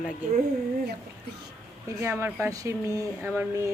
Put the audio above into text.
লাগে। এই যে আমার পাশে মেয়ে, আমার মেয়ে।